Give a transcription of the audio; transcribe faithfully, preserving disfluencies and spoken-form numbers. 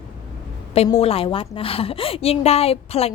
ไปมูหลายวัดนะคะ ยิ่งได้พลัง